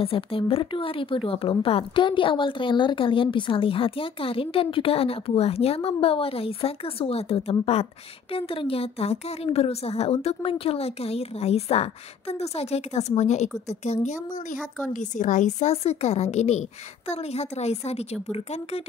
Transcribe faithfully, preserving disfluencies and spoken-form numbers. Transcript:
September dua ribu dua puluh empat. Dan di awal trailer kalian bisa lihat ya, Karin dan juga anak buahnya membawa Raisa ke suatu tempat. Dan ternyata Karin berusaha untuk mencelakai Raisa. Tentu saja kita semuanya ikut tegang ya melihat kondisi Raisa sekarang ini. Terlihat Raisa diceburkan ke